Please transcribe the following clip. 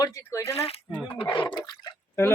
মসজিদ কইটা না?